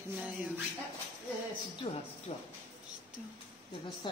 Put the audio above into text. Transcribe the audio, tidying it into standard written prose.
هنايا. سدوها سدوها. سدوها. دابا.